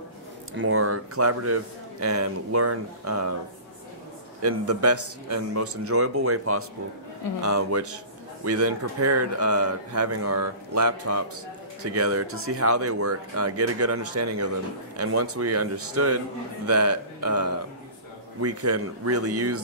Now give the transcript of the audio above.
More collaborative and learn in the best and most enjoyable way possible, which we then prepared having our laptops together to see how they work, get a good understanding of them, and once we understood that we can really use